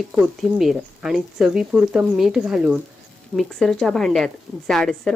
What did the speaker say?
कोथिंबीर आणि चवीपुरतं मीठ घालून मिक्सरच्या भांड्यात जाडसर.